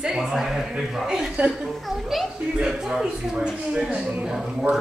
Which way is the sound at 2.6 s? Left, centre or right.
Centre.